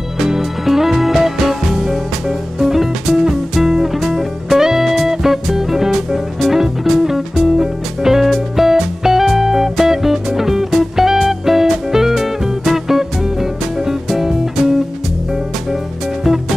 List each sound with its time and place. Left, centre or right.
0.3 s music: centre